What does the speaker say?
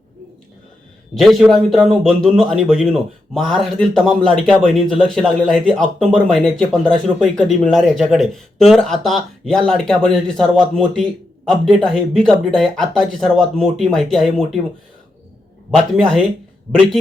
जय शिवराय मित्रांनो, बंधूंनो आणि भगिनींनो, महाराष्ट्रातील तमाम लाडक्या बहिणींचं लक्ष लागलेलं आहे ते ऑक्टोबर महिन्याचे 1500 रुपये कधी मिळणार याच्याकडे. तर आता या लाडक्या बहिणीसाठी सर्वात मोठी अपडेट आहे, बिग अपडेट आहे, आताची सर्वात मोठी माहिती आहे, मोठी बातमी आहे, ब्रेकिंग.